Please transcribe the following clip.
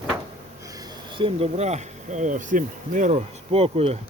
Всім добра, всім миру, спокою.